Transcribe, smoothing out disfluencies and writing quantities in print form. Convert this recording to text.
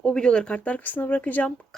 O videoları kartlar kısmına bırakacağım.